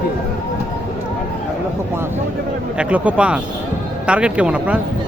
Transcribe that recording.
1 লক্ষ 5। 1 লক্ষ 5। টার্গেট কেমন আপনার?